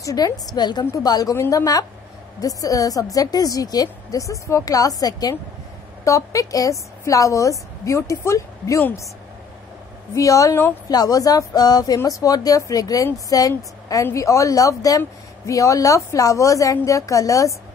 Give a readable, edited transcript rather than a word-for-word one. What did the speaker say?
Students, welcome to Balgobindam app. This subject is GK. This is for class 2nd. Topic is flowers, beautiful blooms. We all know flowers are famous for their fragrance scents and we all love them. We all love flowers and their colors.